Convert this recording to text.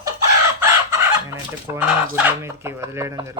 నేనైతే కోడిని గుడ్ల మీదకి వదిలేయడం జరుగుతుంది.